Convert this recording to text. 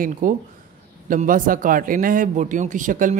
इनको लंबा सा काट लेना है बोटियों की शक्ल में।